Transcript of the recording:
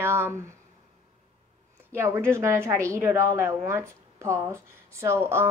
Yeah, we're just gonna try to eat it all at once. Pause. So,